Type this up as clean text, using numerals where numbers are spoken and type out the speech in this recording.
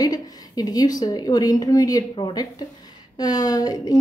It gives ஒரு intermediate product.